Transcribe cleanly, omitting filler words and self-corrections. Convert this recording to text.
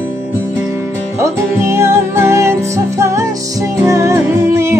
Oh, the neon lights are flashing on the